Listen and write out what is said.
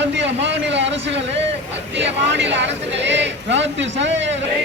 மத்திய மாநில அரசுகளே, மத்திய மாநில அரசுகளே, ரத்து செய்.